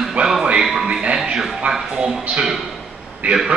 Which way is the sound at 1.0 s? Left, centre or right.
Centre.